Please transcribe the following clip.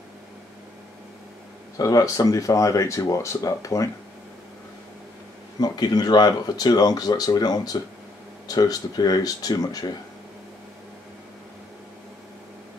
So it's about 75, 80 watts at that point. Not keeping the drive up for too long because like so we don't want to toast the PAs too much here.